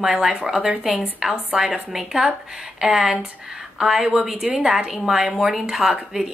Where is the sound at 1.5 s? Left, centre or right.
Centre.